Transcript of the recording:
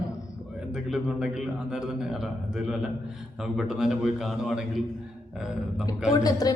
എന്തെങ്കിലും ഉണ്ടെങ്കിൽ അന്നേരം തന്നെ, അല്ല എന്തെങ്കിലും അല്ല, നമുക്ക് പെട്ടെന്ന് തന്നെ പോയി കാണുവാണെങ്കിൽ നമുക്ക് റിപ്പോർട്ട് എത്രയും.